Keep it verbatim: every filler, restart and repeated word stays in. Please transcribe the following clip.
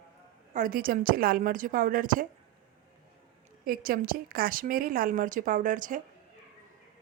અડધી ચમચી લાલ મરચું પાવડર છે, એક ચમચી કાશ્મીરી લાલ મરચું પાવડર છે.